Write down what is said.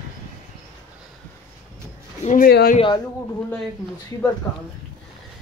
यार ये आलू को ढूंढना एक मुसीबत काम है।